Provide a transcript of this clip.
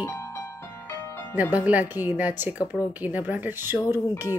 न बंगला की, न अच्छे कपड़ों की, न ब्रांडेड शोरूम की।